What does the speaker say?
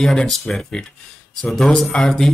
Yard and square feet. So those are the